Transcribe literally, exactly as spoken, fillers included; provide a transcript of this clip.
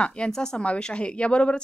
यांचा समावेश आहे. याबरोबरच.